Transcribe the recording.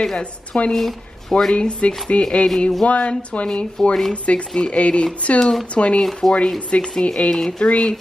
That's 20, 40, 60, 81, 20, 40, 60, 82, 20, 40, 60, 83,